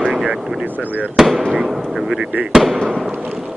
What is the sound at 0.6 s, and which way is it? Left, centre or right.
Speech, right.